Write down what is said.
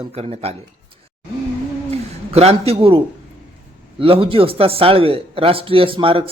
करण्यात आले. क्रांतिगुरू लहुजी वस्ताद साळवे राष्ट्रीय स्मारक.